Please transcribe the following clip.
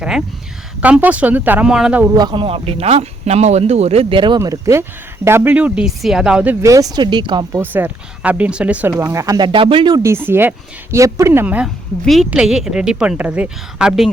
Compost வந்து தரமானதாக உருவாகணும் அப்படின்னா நம்ம வந்து ஒரு திரவம் இருக்குது, WDC, அதாவது வேஸ்ட் டீகாம்போசர் அப்படின்னு சொல்லுவாங்க. அந்த WDCயை எப்படி நம்ம வீட்டிலையே ரெடி பண்ணுறது அப்படிங்கிற.